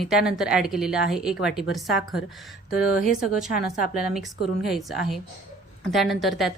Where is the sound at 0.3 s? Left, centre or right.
Centre.